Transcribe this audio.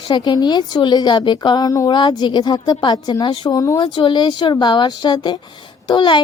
নিয়ে চলে যাবে, কারণ ওরা জেগে থাকতে পারছে না। সোনুও চলে এসে ওর বাবার সাথে। তো।